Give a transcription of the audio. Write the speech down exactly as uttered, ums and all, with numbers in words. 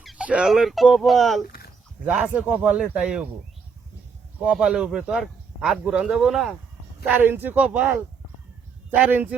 শালার কপাল যা আছে কপালে তাই হবো। কপালের উপরে তো আর হাত ঘুরান যাবো না। চার ইঞ্চি কপাল, চার ইঞ্চি।